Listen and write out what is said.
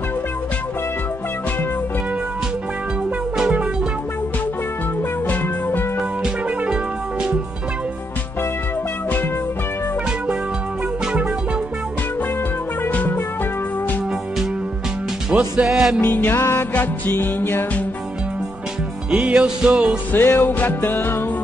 Você é minha gatinha e eu sou o seu gatão.